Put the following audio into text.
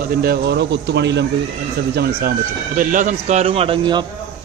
അതിന്റെ ഓരോ കൊത്തുപണിയിലും നമുക്ക് ശ്രദ്ധിച്ചാൽ മനസ്സിലാകാൻ പറ്റും. അപ്പോൾ എല്ലാ സംസ്കാരവും അടങ്ങിയ.